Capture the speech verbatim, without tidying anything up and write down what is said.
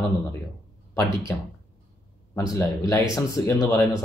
എന്നറിയോ? പഠിക്കണം. മനസ്സിലായോ? ലൈസൻസ് എന്ന് പറയുന്ന.